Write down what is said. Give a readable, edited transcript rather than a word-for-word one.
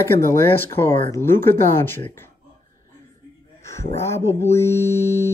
Second to last card, Luka Doncic. Probably.